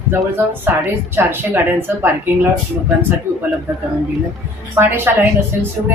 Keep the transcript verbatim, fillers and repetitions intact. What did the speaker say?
जवळजवळ साडेचारशे गाड्यांचं पार्किंग लॉट लोकांसाठी उपलब्ध करून दिलं. पाण्याच्या लाईन असेल, सिवरेज.